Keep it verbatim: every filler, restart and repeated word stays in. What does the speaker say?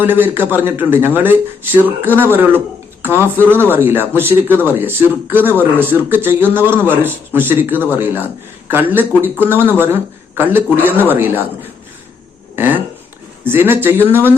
മൗലവിയൊക്കെ പറഞ്ഞിട്ടുണ്ട്, ഞങ്ങള് ഷിർക്ക് എന്ന് പറയുള്ളൂ, കാഫിർ എന്ന് പറയില്ല, മുശ്രിക്ക് എന്ന് പറയില്ല. ഷിർക്ക് എന്ന് പറയുള്ളൂ, ഷിർക്ക് ചെയ്യുന്നവർ എന്ന് പറയും, മുശ്രിക്ക് എന്ന് പറയില്ല. കള്ള് കുടിക്കുന്നവെന്ന് പറയും, കള്ള് കുടിയെന്ന് പറയില്ല. ഏ സിന ചെയ്യുന്നവൻ.